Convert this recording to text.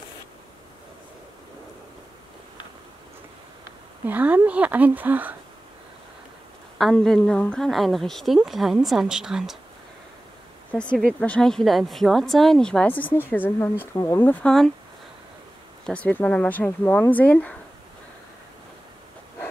Wir haben hier einfach Anbindung an einen richtigen kleinen Sandstrand. Das hier wird wahrscheinlich wieder ein Fjord sein. Ich weiß es nicht. Wir sind noch nicht drum rumgefahren. Das wird man dann wahrscheinlich morgen sehen.